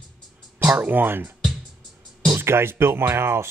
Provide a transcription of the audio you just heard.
Part 1. Those guys built my house.